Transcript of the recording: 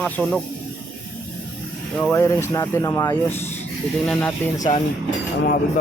Sunog. Yung wirings natin na maayos. Titingnan natin saan ang mga iba.